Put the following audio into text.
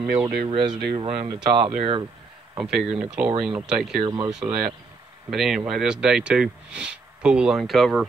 Mildew residue around the top there. I'm figuring the chlorine will take care of most of that. But anyway, this day two pool uncover.